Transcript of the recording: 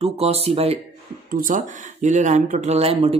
2 cos C by 2 छ। यो लिएर हामी टोटललाई।